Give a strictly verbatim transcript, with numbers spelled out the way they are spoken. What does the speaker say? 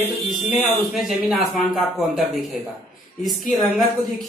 तो इसमें और उसमें जमीन आसमान का आपको अंतर दिखेगा। इसकी रंगत को देखिए।